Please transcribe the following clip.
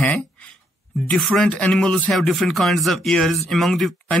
है। Different animals have different kinds of ears. Among the